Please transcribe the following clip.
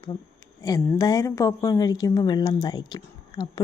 അപ്പം എന്തായാലും പോപ്കോൺ കഴിക്കുമ്പോൾ വെള്ളം ദാഹിക്കും. അപ്പോൾ.